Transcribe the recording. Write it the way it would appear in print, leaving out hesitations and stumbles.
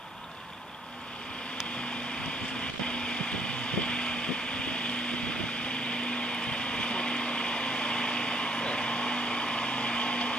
(no speech)